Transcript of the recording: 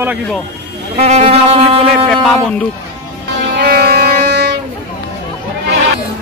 লাগিব। পূজা বুলি ক'লে পেপা বন্দুক।